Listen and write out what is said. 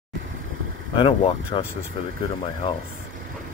I don't walk trusses for the good of my health.